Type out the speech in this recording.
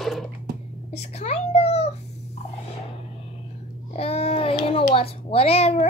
It's kind of, you know what, whatever.